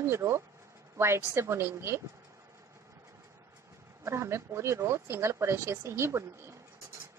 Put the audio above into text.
ही रो white से बुनेंगे और हमें पूरी row single crochet से ही बुननी है।